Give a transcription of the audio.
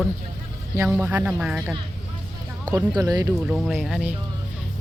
ยังบ่ทันได้มากัน คนก็เลยดูโลงเลง อันนี้